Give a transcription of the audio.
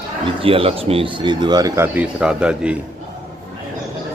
Vijayalakshmi Shri Dwarkadhish Radhaji.